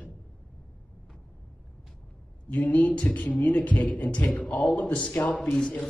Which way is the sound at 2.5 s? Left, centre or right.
Left.